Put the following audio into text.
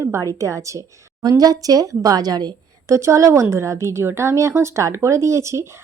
বাড়িতে আছে, এখন যাচ্ছে বাজারে। তো চলো বন্ধুরা, ভিডিওটা আমি এখন স্টার্ট করে দিয়েছি।